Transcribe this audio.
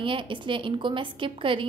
है, इसलिए इनको मैं स्किप कर रही।